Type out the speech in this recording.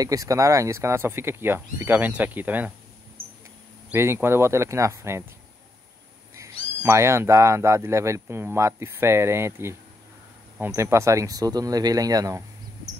Com esse canário ainda, esse canário só fica aqui, ó. Fica vendo isso aqui, tá vendo? De vez em quando eu boto ele aqui na frente. Mas andar de levar ele pra um mato diferente. Não tem passarinho solto, eu não levei ele ainda não.